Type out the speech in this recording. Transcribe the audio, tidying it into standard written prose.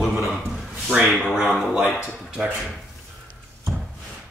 Aluminum frame around the light to protect it.